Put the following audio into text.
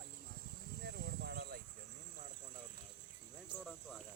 ಸುಮ್ಮನೆ ರೋಡ್ ಮಾಡಲ್ಲ, ಈ ಜಮೀನು ಮಾಡ್ಕೊಂಡು ಅವ್ರು ಮಾಡಿ ಸಿಮೆಂಟ್ ರೋಡ್ ಅಂತೂ ಆಗಲ್ಲ.